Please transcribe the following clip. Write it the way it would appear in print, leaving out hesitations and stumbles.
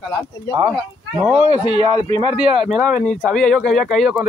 Ah, no, si ya el primer día, mira, ni sabía yo que había caído cuando.